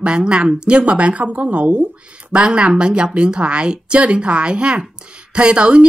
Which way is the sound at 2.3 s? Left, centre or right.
Centre.